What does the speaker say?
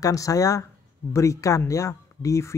Akan saya berikan ya di